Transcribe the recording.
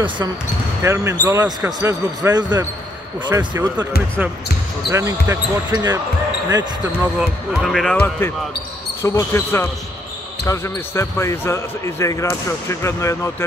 Sam termin dolaska, sve zbog Zvezde, u 6 je utakmica, trening tek počinje, neću te mnogo uznemiravati. Subotica, kaže mi Stepa, i za igrače očigledno jedno od